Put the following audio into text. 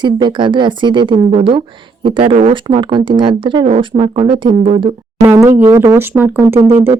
ಹಸಿದ್ ಬೇಕಾದರೆ ಹಸಿದೇ ತಿನ್ಬೋದು. ಈ ಥರ ರೋಸ್ಟ್ ಮಾಡ್ಕೊಂಡು ತಿನ್ನೋದ್ರೆ ರೋಸ್ಟ್ ಮಾಡಿಕೊಂಡು ತಿನ್ಬೋದು. ನನಗೆ ರೋಸ್ಟ್ ಮಾಡ್ಕೊಂಡು ತಿಂದಿದ್ದೆ.